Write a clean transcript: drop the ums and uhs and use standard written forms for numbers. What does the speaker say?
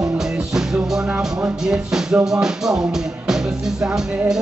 She's the one I want, yeah, she's the one for me. Ever since I met her.